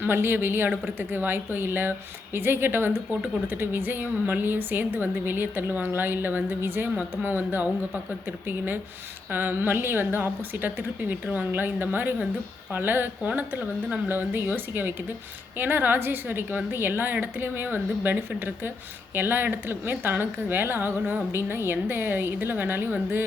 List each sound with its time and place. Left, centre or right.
0.0 s a woman's voice: right
11.1 s a woman's voice: right